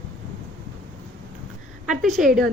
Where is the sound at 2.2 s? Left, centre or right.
Centre.